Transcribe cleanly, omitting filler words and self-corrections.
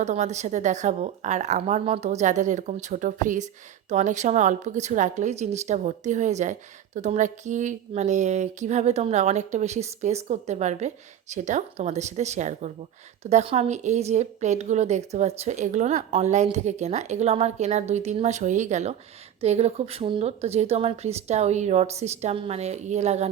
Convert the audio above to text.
তোমাদের সাথে দেখাবো। আর আমার মতো যাদের এরকম ছোট ফ্রিজ, তো অনেক সময় অল্প কিছু রাখলেই জিনিসটা ভর্তি হয়ে যায়। তো তোমরা কিভাবে তোমরা অনেকটা বেশি স্পেস করতে পারবে সেটাও তোমাদের সাথে শেয়ার করব। তো দেখো আমি এই যে প্লেটগুলো দেখতে পাচ্ছ, এগুলো না অনলাইন থেকে কেনা। এগুলো আমার কেনার 2-3 মাস হয়েই গেল। তো এগুলো খুব সুন্দর। তো যেহেতু আমার ফ্রিজটা ওই রড সিস্টেম মানে ইয়ে লাগানো।